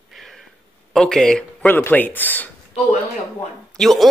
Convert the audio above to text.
Okay, where are the plates? Oh, I only have one. You